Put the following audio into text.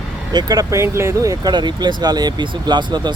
ఎక్కడ పెయింట్ లేదు, ఎక్కడ రీప్లేస్ కాలే ఏ పీసు, గ్లాసులతో.